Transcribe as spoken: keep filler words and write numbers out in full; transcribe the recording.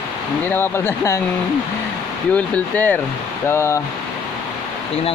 Hindi na papalitan ng fuel filter. So, tingnan.